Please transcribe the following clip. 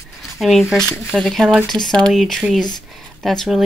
I mean, for the catalog to sell you trees, that's really